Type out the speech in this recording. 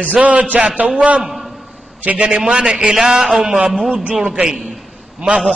زه چاته ووایم چې ګنې ما نه اله او معبود جوړ کړئ، ما خو.